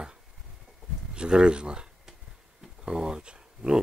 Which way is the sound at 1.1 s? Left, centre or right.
Right.